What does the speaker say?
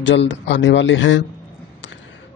जल्द आने वाले हैं।